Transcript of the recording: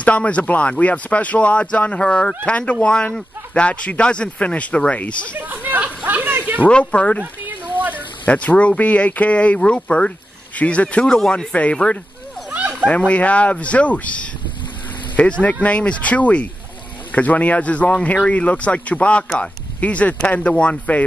Dumb as a blonde. We have special odds on her, 10 to 1 that she doesn't finish the race. Rupert, that's Ruby, aka Rupert. She's a 2 to 1 favorite. Then we have Zeus. His nickname is Chewy, because when he has his long hair, he looks like Chewbacca. He's a 10 to 1 favorite.